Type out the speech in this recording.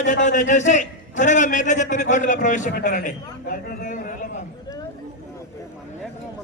జత దయచేసి త్వరగా మేక జతని కోర్టులో ప్రవేశపెట్టాలండి.